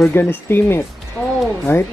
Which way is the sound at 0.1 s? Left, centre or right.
Left.